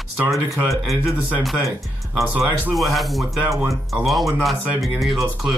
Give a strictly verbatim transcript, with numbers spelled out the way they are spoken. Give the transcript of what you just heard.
Started to cut, and it did the same thing. Uh, so actually what happened with that one, along with not saving any of those clips,